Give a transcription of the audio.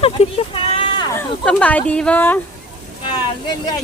สวัสดีค่ะ สำบายดีบ่ เรื่อยๆ